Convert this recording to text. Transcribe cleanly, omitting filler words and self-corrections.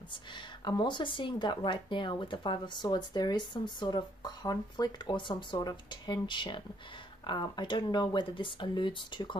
I'm also seeing that right now with the Five of Swords, there is some sort of conflict or some sort of tension. I don't know whether this alludes to